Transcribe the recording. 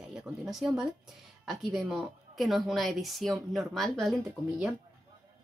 Ahí a continuación, ¿vale? Aquí vemos que no es una edición normal, ¿vale? Entre comillas.